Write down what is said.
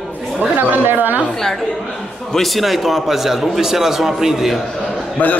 ¿Vos querés aprender, Dana? Claro. Vou ensinar então, rapaziada. Vamos ver se elas vão aprender. Mas é o